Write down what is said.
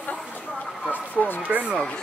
こう迎えるのは。